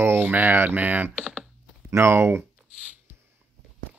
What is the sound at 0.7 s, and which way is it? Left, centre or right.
Speech, right.